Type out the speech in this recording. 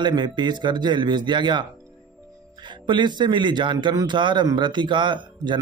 में पेश कर जेल भेज दिया गया। पुलिस से मिली जानकारी अनुसार मृतका।